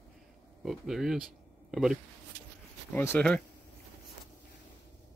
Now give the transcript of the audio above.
Oh, there he is. Hi, buddy. You want to say hi?